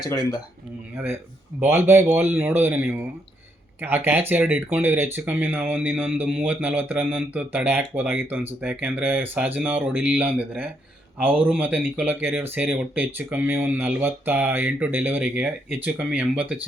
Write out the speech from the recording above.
ಮ್ಯಾಚ್ಗಳಿಂದ. ಅದೇ ball by ball ನೋಡಿದ್ರೆ ನೀವು ಆ ಕ್ಯಾಚ್ ಎರಡು ಇಟ್ಕೊಂಡಿದ್ರೆ ಹೆಚ್ಚು ಕಮ್ಮಿ ನಾವು ಇನ್ನೊಂದು 30-40 ರನ್ ಅಂತೂ ತಡೆ ಹಾಕ್ಬೋದಾಗಿತ್ತು ಅನ್ಸುತ್ತೆ. ಯಾಕೆಂದರೆ ಸಾಜನಾ ಅವ್ರು ಹೊಡಿಲಿಲ್ಲ ಅಂದಿದ್ರೆ ಅವರು ಮತ್ತು ನಿಕೋಲಾ ಕೇರಿ ಅವ್ರು ಸೇರಿ ಒಟ್ಟು ಹೆಚ್ಚು ಕಮ್ಮಿ ಒಂದು 48 ಡೆಲಿವರಿಗೆ ಹೆಚ್ಚು ಕಮ್ಮಿ 80.